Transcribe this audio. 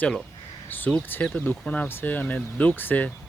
ચલો, સુખ છે તો દુઃખ પણ આવશે અને દુઃખ છે.